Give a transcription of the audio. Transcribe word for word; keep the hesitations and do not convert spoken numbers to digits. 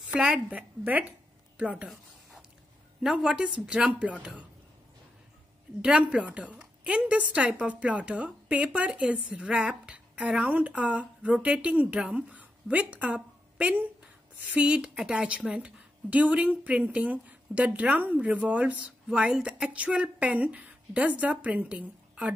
Flat bed plotter. Now what is drum plotter? Drum plotter. In this type of plotter, paper is wrapped around a rotating drum with a pin feed attachment. During printing, the drum revolves while the actual pen does the printing. A